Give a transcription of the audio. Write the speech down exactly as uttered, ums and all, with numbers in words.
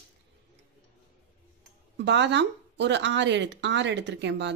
பாதாம் ஒரு ஆறு எடுத்து ஆறு எடுத்திருக்கேன் பாதாம்.